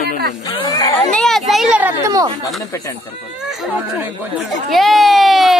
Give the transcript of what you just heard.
అన్నయ్య సైడ్లో రక్తము. గంధం పెట్టండి సరిపోతుంది. ఏ.